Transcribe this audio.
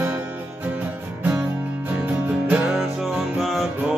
And the hairs on my